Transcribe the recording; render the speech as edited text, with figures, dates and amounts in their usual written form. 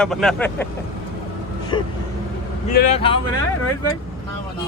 બનાવે, બીજા ખાવા બનાવે રોહિતભાઈ. ના બનાવે.